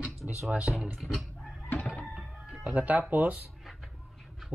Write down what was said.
Dishwashing liquid. Pagkatapos,